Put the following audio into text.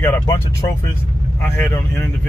Got a bunch of trophies I had on the end of the